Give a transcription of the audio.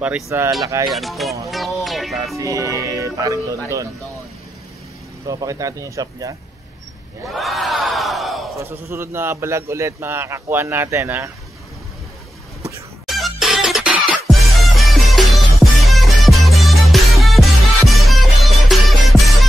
Paris sa Lakay Antong. Sa si Paring Dondon. So pakita natin yung shop niya. Wow! So sa susunod na balag ulit mga kakuan natin ha.